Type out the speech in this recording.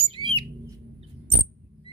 (no speech)